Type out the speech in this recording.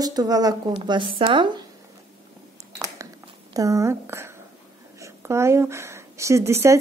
Коштувала ковбаса. Так, шукаю.